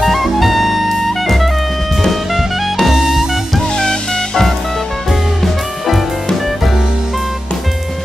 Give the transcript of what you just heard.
(no speech)